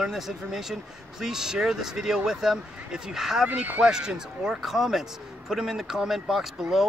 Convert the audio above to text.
Learn this information, please share this video with them. If you have any questions or comments, put them in the comment box below.